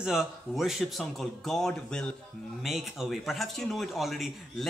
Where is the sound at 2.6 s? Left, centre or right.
Centre.